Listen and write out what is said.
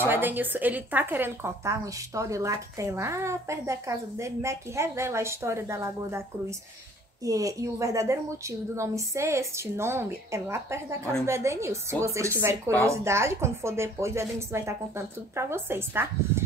O Edenilson, ele tá querendo contar uma história lá que tem lá perto da casa dele, né? Que revela a história da Lagoa da Cruz. E o verdadeiro motivo do nome ser este nome é lá perto da casa do Edenilson. Se vocês tiverem curiosidade, quando for depois, o Edenilson vai estar contando tudo pra vocês, tá?